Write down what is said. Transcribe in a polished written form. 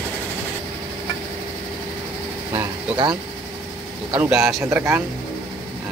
Nah, tuh kan udah center kan.